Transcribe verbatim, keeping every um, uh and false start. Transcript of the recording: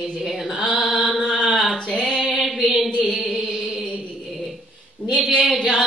Ana sevindi, nice.